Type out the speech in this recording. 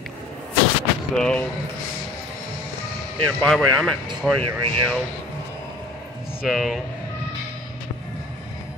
So, yeah, by the way, I'm at Target right now. So.